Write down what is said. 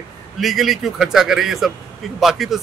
Legally क्यों खर्चा करें ये सब, क्योंकि बाकी तो।